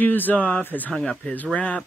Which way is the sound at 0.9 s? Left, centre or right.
Centre.